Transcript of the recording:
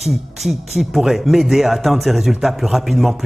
Qui pourrait m'aider à atteindre ces résultats plus rapidement, plus